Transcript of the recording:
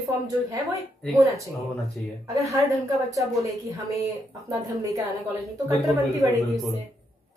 जो है वो होना चाहिए, होना चाहिए। अगर हर धर्म का बच्चा बोले कि हमें अपना धर्म लेकर आना कॉलेज में, तो कट्टरपंथी बढ़ेगी उससे।